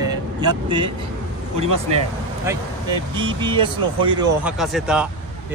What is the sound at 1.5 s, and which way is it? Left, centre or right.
Speech, right.